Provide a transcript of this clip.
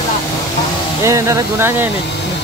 Ini ada gunanya ini.